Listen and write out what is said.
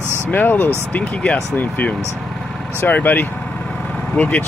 Smell those stinky gasoline fumes. Sorry, buddy. We'll get